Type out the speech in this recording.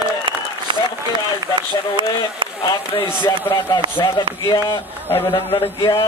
सबके आज दर्शन हुए। आपने इस यात्रा का स्वागत किया, अभिनंदन किया।